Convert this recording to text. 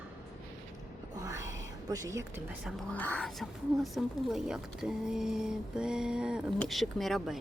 Ой, боже, як тебе забула? Забула, забула, як тебе. Шик Мірабель.